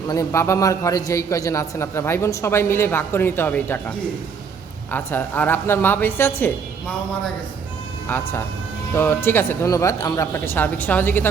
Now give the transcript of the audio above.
মানে বাবা মার ঘরে যেই কয়জন আছেন আপনার ভাই বোন সবাই মিলে ভাগ করে নিতে হবে এই টাকা। জি। আচ্ছা, আর আপনার মা বেঁচে আছে? মাও মারা গেছে। আচ্ছা, তো ঠিক আছে, ধন্যবাদ। আমরা আপনাকে সার্বিক সহযোগিতা।